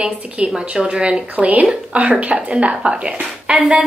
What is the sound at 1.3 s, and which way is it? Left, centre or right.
A woman's voice, right.